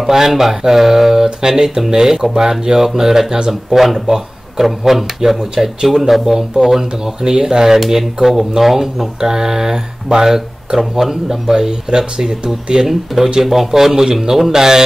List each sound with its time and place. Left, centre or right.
0.0 s speech: centre
3.7 s speech: centre
5.4 s speech: right
5.9 s speech: centre; by 12.8 s right
12.8 s speech: centre